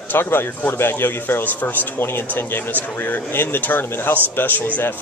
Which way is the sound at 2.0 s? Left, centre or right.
Left.